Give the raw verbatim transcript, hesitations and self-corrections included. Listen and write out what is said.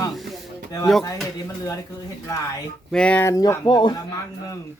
แต่ว่าสาเหตุที่มันเรือนี่คือเห็ดหลาย แมนยกโป้ กระมังหนึ่ง